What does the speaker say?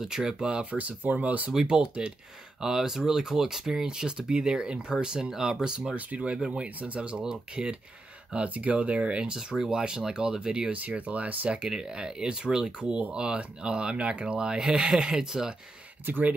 The trip, first and foremost, we both did. It was a really cool experience just to be there in person. Bristol Motor Speedway. I've been waiting since I was a little kid to go there, and just rewatching like all the videos here at the last second. It's really cool. I'm not gonna lie, it's a great